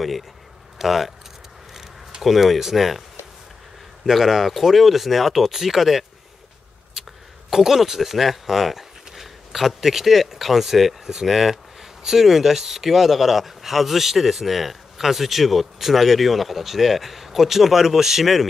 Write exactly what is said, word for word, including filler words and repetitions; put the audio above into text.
うに、はい。このようにですね。だから、これをですね、あと追加で、ここのつですね。はい。買ってきて完成ですね。通路に出すときは、だから外してですね、灌水チューブをつなげるような形で、こっちのバルブを閉める。